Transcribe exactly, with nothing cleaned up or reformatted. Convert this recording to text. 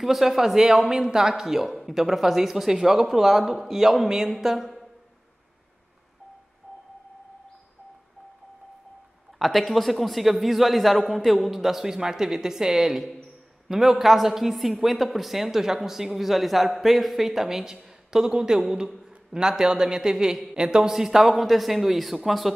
Que você vai fazer é aumentar aqui, ó. Então, para fazer isso, você joga para o lado e aumenta até que você consiga visualizar o conteúdo da sua Smart T V T C L. No meu caso aqui em cinquenta por cento eu já consigo visualizar perfeitamente todo o conteúdo na tela da minha T V. Então, se estava acontecendo isso com a sua